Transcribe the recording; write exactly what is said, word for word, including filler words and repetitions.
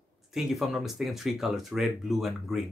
Think if I'm not mistaken, three colors: red, blue, and green.